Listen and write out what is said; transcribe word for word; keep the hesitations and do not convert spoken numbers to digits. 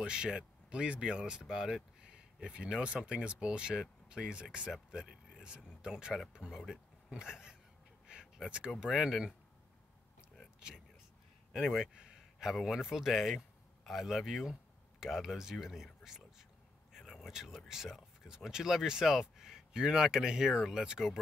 Of shit, please be honest about it. If you know something is bullshit, please accept that it is and don't try to promote it. Let's go, Brandon. Genius. Anyway, have a wonderful day. I love you. God loves you, and the universe loves you. And I want you to love yourself, because once you love yourself, you're not gonna hear let's go, Brandon.